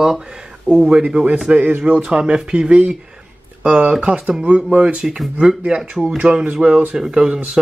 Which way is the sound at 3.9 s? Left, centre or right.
Centre.